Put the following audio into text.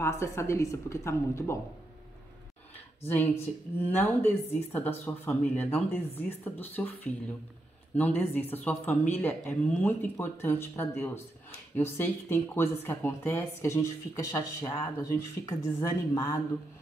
Faça essa delícia, porque tá muito bom. Gente, não desista da sua família, não desista do seu filho. Não desista, sua família é muito importante para Deus. Eu sei que tem coisas que acontecem que a gente fica chateado, a gente fica desanimado.